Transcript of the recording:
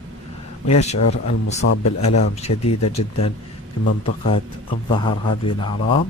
ويشعر المصاب بالآلام شديدة جدا في منطقة الظهر. هذه الأعراض.